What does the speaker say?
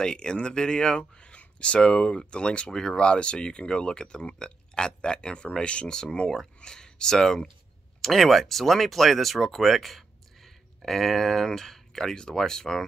In the video, so the links will be provided so you can go look at that information some more. So anyway, so let me play this real quick, and gotta use the wife's phone.